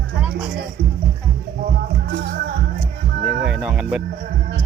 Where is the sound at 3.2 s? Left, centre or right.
Right.